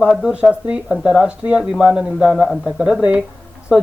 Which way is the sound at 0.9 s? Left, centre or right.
Centre.